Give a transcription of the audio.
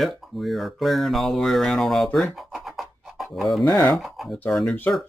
Yep, we are clearing all the way around on all three. So now it's our new surface.